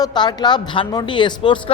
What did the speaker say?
তার club Dhanmondi sports.